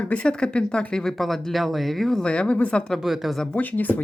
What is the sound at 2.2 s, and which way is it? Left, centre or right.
Speech, left.